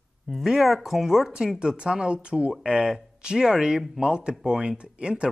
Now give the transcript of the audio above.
We are converting the tunnel to a GRE multipoint interface.